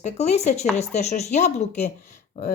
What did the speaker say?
Пеклися через те, що ж яблуки.